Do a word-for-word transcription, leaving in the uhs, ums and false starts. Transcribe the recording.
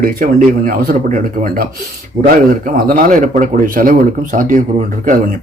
வண்டியை கொஞ்சம் அவசரப்பட்டு எடுக்க வேண்டாம். உராய்வதற்கும் அதனால் ஏற்படக்கூடிய செலவுகளுக்கும் சாத்தியக்கூறுகள் இருக்குது. அது கொஞ்சம்.